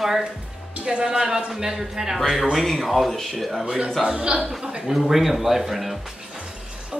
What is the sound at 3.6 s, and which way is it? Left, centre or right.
Speech, right.